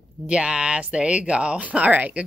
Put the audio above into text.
Yes, there you go. All right. Good.